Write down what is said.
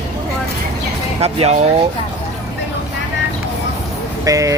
ครับเดี๋ยว ไป